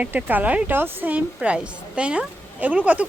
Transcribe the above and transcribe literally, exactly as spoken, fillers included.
একটা কালার, এটাও same price, তাই না? এগুলো কত?